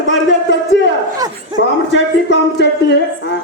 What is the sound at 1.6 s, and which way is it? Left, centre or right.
Speech, left.